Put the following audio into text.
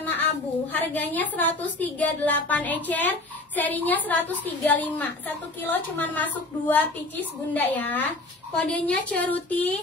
Abu. Harganya 138 ecer, serinya 135. 1 kilo cuman masuk 2 pieces Bunda ya. Kodenya Ceruti.